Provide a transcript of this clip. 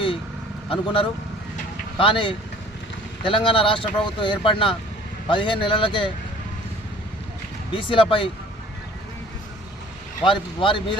అనుకున్నారు. కానీ తెలంగాణ రాష్ట్ర ప్రభుత్వం ఏర్పడిన 15 నెలలకే బీసీలపై వారి మీద.